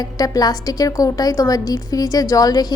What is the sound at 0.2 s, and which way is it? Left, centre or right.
Speech, left.